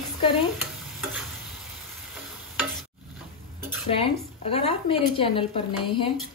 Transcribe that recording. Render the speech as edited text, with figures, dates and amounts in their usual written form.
Mix करें। Friends, अगर आप मेरे चैनल पर नए हैं।